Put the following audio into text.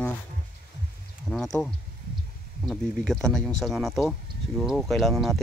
Ano na to? Nabibigatan na yung sanga na to. Siguro kailangan natin.